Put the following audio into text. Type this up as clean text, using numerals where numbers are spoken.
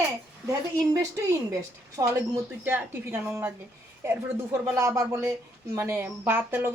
দেখা যায় ইনভেস্টই ইনভেস্ট। সকালে ঘুমোতে টিফিন আনন লাগে, এরপরে দুপুরবেলা আবার বলে মানে ভাতের লগে।